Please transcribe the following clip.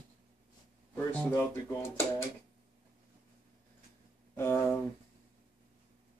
First without the gold tag.